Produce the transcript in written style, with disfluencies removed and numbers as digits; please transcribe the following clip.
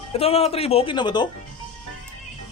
Ito mga tribo, okay na ba to?